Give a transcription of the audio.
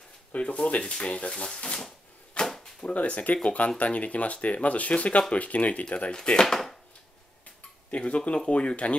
というところで実演いたします。これがですね、結構簡単にできまして、まず集水カップを引き抜いていただいて、で、付属のこういうキャニ